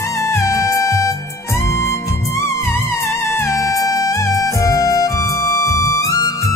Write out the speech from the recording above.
(no speech)